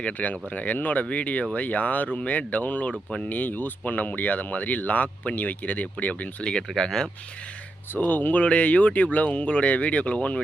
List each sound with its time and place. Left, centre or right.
0.0 s speech: left
6.4 s speech: centre
7.9 s speech: left